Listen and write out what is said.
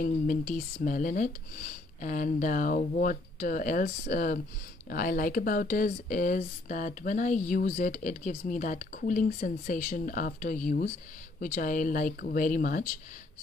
Minty smell in it. And what else I like about it is that when I use it, it gives me that cooling sensation after use, which I like very much.